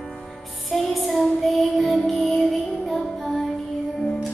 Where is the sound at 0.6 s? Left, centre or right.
Centre.